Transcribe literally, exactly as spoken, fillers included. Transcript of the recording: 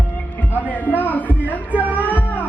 อเนกราชเสียงจ้า